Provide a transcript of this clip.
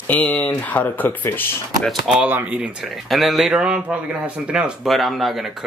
And how to cook fish. That's all I'm eating today. And then later on, I'm probably gonna have something else, but I'm not gonna cook.